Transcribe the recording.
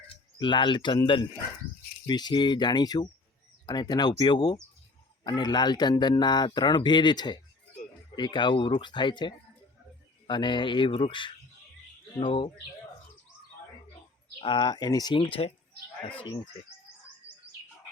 લાલ ચંદન વિશે જાણીશું અને તેના ઉપયોગો. અને લાલ ચંદનના ત્રણ ભેદ છે. એક આવું વૃક્ષ થાય છે અને એ વૃક્ષનો આ એની સિંગ છે, આ સિંગ છે.